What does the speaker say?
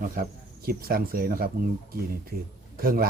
เนาะครับคลิปสร้างเสยนะครับเมื่อกี้นี่ถือเครื่องล